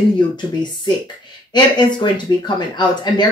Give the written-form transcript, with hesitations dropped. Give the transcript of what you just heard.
You to be sick. It is going to be coming out, and they're